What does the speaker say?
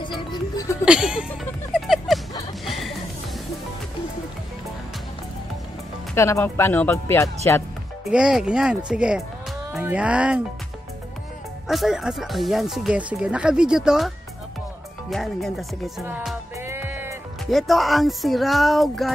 Ka na pang ano, pag-chat. Sige, ganyan, sige. Ayan. Asa, ayan, sige, sige. Naka-video to? Opo. Yan, ang ganda. Sige, sige. Ito ang Sirao Garden.